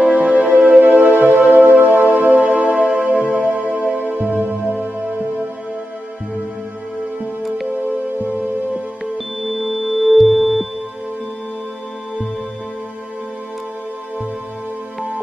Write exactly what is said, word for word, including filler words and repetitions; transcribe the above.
(no speech)